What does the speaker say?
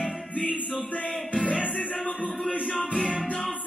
Vive, sauter, et c'est seulement pour tous les gens qui aiment danser.